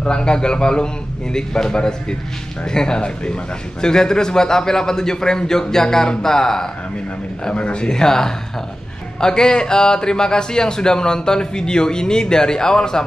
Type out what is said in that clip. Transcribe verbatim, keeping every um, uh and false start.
Rangka Galvalum milik Barbara Speed. Baik, terima kasih banyak. Sukses terus buat A P delapan tujuh Frame Yogyakarta. Amin, amin. Terima kasih. Ya. Oke, uh, terima kasih yang sudah menonton video ini dari awal sampai